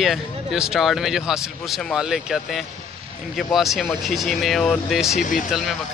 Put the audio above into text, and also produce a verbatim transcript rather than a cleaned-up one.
है जो स्टार्ट में जो हासिलपुर से माल लेके आते हैं, इनके पास ये मक्खी चीने और देसी बीतल में।